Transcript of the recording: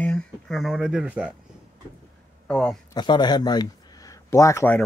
I don't know what I did with that. Oh well, I thought I had my black lighter.